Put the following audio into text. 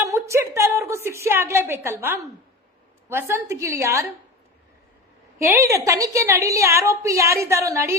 ಮುಚ್ಚಿಡ್ತಾ ಇರೋರ್ಗು ಶಿಕ್ಷೆ ಆಗ್ಲೇಬೇಕಲ್ವಾ? ವಸಂತ್ ಗಿಳಿಯಾರ್ ಹೇಳ್ದೆ, ತನಿಖೆ ನಡೀಲಿ, ಆರೋಪಿ ಯಾರಿದ್ದಾರೋ ನಡೀಲಿ.